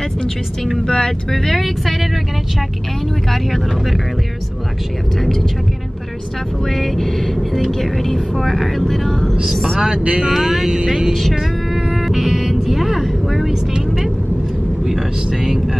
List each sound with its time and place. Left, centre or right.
0.8 s speech: centre
6.7 s speech: centre
9.8 s speech: right
10.3 s speech: centre
11.1 s vehicle: centre
13.5 s vehicle: centre
14.9 s speech: centre